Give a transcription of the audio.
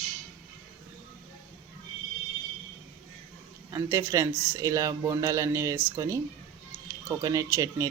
అంతే ఫ్రెండ్స్, ఇలా బోండాలన్నీ వేసుకొని కోకోనట్ చట్నీ.